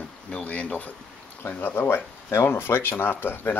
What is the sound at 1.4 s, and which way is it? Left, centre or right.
Speech, left.